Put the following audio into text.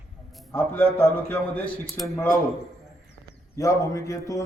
आपल्या तालुक्यामध्ये शिक्षण मिळावं या भूमिकेतून.